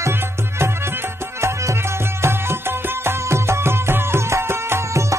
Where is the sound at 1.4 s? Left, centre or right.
Right.